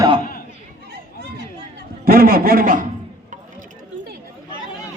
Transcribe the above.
போடுமா போடுமா.